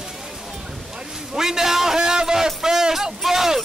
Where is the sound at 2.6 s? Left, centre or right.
Right.